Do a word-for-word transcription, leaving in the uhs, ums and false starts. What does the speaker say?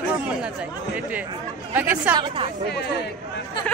মন নাযায়, সেইটোৱে। বাকী চাওক।